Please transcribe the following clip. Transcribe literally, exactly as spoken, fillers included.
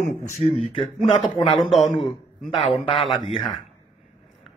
Unu kwụsie n'ike, unu atọpụnalụ ndị ọnụ, ndị ahụ ndị ala dị ihe a.